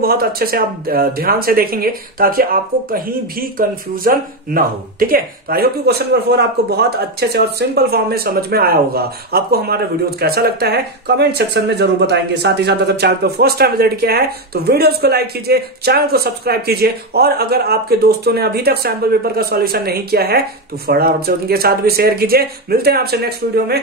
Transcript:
बहुत अच्छे से आप ध्यान से देखेंगे ताकि आपको कहीं भी कंफ्यूजन ना हो, ठीक है। तो I hope कि क्वेश्चन नंबर 4 आपको बहुत अच्छे से और सिंपल फॉर्म में समझ में आया होगा। आपको हमारा वीडियो कैसा लगता है कमेंट सेक्शन में जरूर बताएंगे। साथ ही साथ अगर चैनल पर first time visit किया है तो वीडियोस को लाइक कीजिए, चैनल को सब्सक्राइब कीजिए, और अगर आपके दोस्तों ने अभी तक सैंपल पेपर का सॉल्यूशन नहीं किया है तो फटाफट से उनके साथ भी शेयर कीजिए। मिलते हैं आपसे नेक्स्ट वीडियो में।